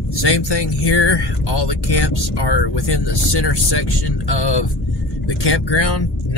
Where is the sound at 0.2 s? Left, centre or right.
Left.